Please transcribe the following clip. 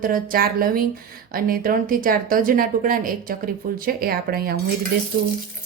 4 લવિંગ અને 3થી 4 તજના ટુકડા અને એક ચકરી ફૂલ છે એ આપણે અહીંયા ઉમેરી દઈશું.